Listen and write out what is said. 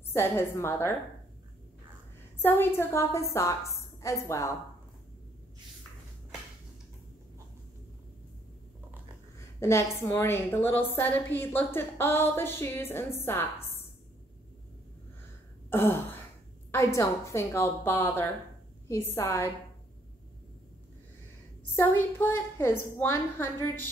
Said his mother. So he took off his socks as well. The next morning, the little centipede looked at all the shoes and socks. "Oh, I don't think I'll bother," he sighed. So he put his 100